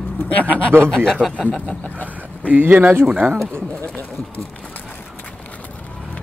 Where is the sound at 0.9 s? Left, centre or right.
Centre.